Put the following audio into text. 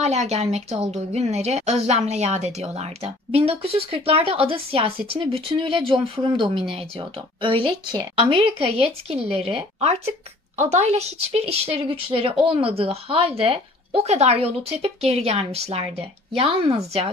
Hala gelmekte olduğu günleri özlemle yad ediyorlardı. 1940'larda ada siyasetini bütünüyle John Frum domine ediyordu. Öyle ki Amerika yetkilileri artık adayla hiçbir işleri güçleri olmadığı halde o kadar yolu tepip geri gelmişlerdi. Yalnızca